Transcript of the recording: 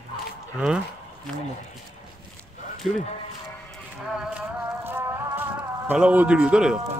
ہاں؟ کیہڑی؟ ہالا، اوہ جیہڑی ادھر ہے۔